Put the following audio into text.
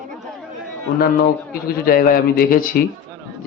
অন্যান্য কিছু কিছু জায়গায় আমি দেখেছি।